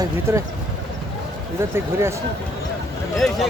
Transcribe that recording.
ভিতর থেকে ঘুরে আসি।